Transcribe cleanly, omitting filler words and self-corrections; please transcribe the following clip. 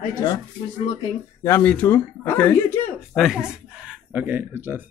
I just was looking. Yeah, me too. Okay. Oh, you do? Thanks. Okay, just.